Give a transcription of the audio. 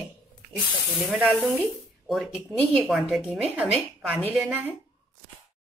इस पतीले में डाल दूंगी और इतनी ही क्वांटिटी में हमें पानी लेना है।